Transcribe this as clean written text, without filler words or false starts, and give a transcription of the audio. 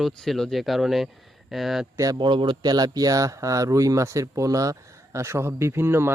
ছিল, যে কারণে বড় বড় তেলাপিয়া, রুই মাছের পোনা সহ বিভিন্ন।